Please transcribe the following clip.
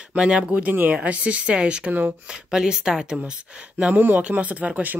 Mane apgaudinėja. Aš išsiaiškinau palei įstatymus. Namų mokymą sutvarko šeimos.